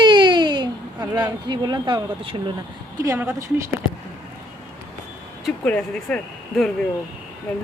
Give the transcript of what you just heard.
আল্লাহ, আমি থ্রি বললাম, তাও আমার কথা শুনলো না। কি রে, আমার কথা শুনিস না কেন? চুপ করে আছে, দেখছে? ধরবে ও।